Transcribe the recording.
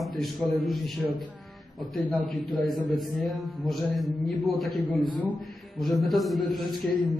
W tej szkole różni się od tej nauki, która jest obecnie. Może nie było takiego luzu, może metody były troszeczkę inne.